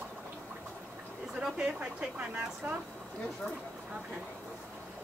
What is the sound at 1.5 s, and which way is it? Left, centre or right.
Speech, centre.